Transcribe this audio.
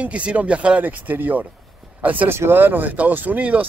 Quisieron viajar al exterior. Al ser ciudadanos de Estados Unidos,